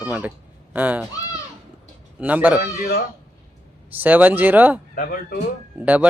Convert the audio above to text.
ಮಾಡಿರಿ. ಹಾಂ, ನಂಬರ್? 70. 70. 22.